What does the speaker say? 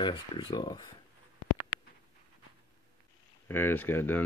Casters off. I just got done.